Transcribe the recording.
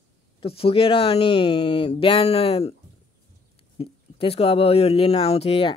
त्यो फुकेर अनि बिहान त्यसको अब यो लिन आउँथे।